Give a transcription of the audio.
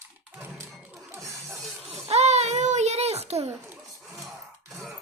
Aa, o yere yıktı.